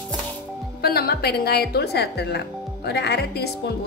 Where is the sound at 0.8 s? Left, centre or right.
Left.